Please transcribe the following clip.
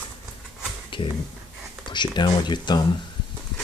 Okay, push it down with your thumb.